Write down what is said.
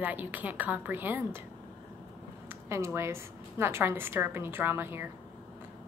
That you can't comprehend. Anyways, I'm not trying to stir up any drama here.